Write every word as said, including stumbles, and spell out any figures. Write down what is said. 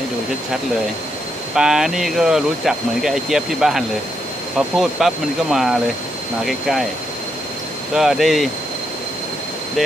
ให้ดูชัดๆเลย ปลานี่ก็รู้จักเหมือนกับไอ้เจี๊ยบที่บ้านเลย พอพูดปั๊บมันก็มาเลย มาใกล้ๆ ก็ได้